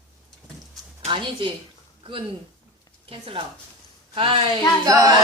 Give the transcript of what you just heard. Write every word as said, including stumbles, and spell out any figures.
아니지. 그건 cancel out. 가위.